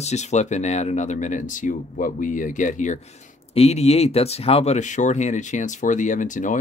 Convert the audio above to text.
Let's just flip and add another minute and see what we get here. 88, that's how about a shorthanded chance for the Edmonton Oilers.